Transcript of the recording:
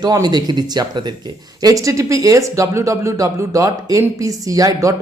আমি দেখিয়ে দিচ্ছি আপনাদেরকে। https www.npci.